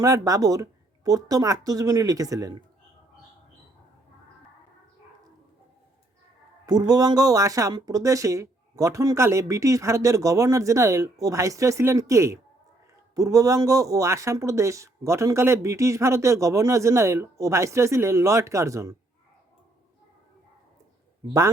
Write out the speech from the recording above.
সম্রাট বাবর প্রথম আত্মজীবনী লিখেছিলেন। পূর্ববঙ্গ ও আসাম প্রদেশে গঠনকালে ব্রিটিশ ভারতের গভর্নর জেনারেল ও ভাইসরয় ছিলেন কে? পূর্ববঙ্গ ও আসাম প্রদেশ গঠনকালে ব্রিটিশ ভারতের গভর্নর জেনারেল ও ভাইসরয় ছিলেন লর্ড কার্জন।